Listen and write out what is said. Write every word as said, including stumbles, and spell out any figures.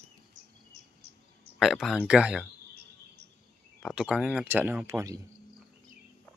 Kayak panggah ya. Pak tukangnya ngerjakne apa sih?